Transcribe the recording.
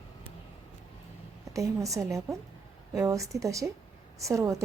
आता हे मसाले आपण व्यवस्थित असे सर्व.